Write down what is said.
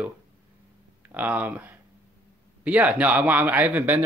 But yeah, no, I haven't been there.